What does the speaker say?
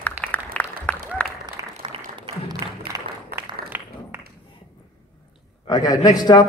Okay, next up.